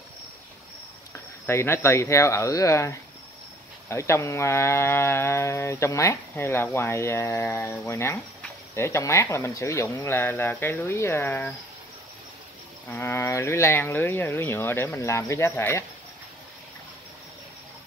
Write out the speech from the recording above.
Thì nó tùy theo ở trong mát hay là ngoài nắng. Để trong mát là mình sử dụng là cái lưới lan, lưới nhựa để mình làm cái giá thể á.